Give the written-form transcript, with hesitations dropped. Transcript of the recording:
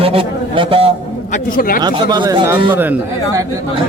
নেতা। হাত বাড়েন, হাত বাড়েন।